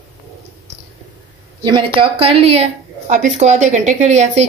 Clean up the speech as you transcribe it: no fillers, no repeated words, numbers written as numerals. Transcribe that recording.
ये मैंने चॉप कर लिया है। अब इसको आधे घंटे के लिए ऐसे ही।